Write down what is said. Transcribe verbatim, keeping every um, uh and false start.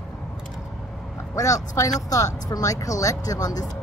What else? Final thoughts for my collective on this